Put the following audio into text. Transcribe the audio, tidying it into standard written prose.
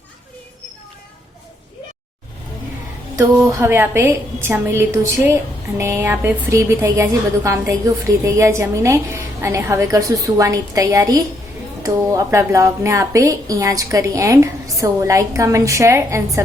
તો હવે આપે જમી લીધું છે અને આપે ફ્રી બી થઈ ગયા છે, બધું કામ થઈ ગયું, ફ્રી થઈ ગયા જમીને અને હવે કરશું સુવાની તૈયારી. તો આપણા બ્લોગને આપે અહીંયા જ કરી end. So like, comment, share and.